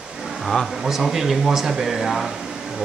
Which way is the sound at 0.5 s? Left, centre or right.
Centre.